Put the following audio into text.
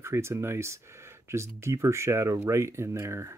Creates a nice, just deeper shadow right in there.